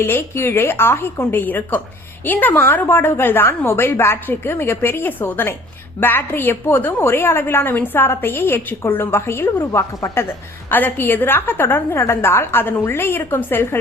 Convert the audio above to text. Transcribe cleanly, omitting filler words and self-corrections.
கீழே ஆகிக் கொண்டே இருக்கும். இந்த மாறுபாடுகள் தான் மொபைல் பேட்டரிக்கு மிகப்பெரிய சோதனை. பேட்டரி எப்போதும் ஒரே அளவிலான மின்சாரத்தையே ஏற்றிக்கொள்ளும் வகையில் உருவாக்கப்பட்டது. அதற்கு எதிராக தொடர்ந்து நடந்தால் அதன் உள்ளே இருக்கும் செல்கள்